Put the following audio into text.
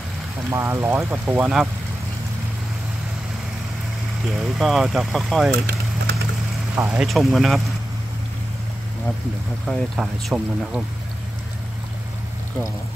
ประมาณ100 กว่าตัวนะครับ เดี๋ยวก็จะค่อยๆถ่ายให้ชมกันนะครับ เดี๋ยวค่อยๆถ่ายชมกันนะครับ ก็